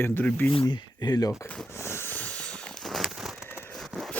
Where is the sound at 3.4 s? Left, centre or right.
Left.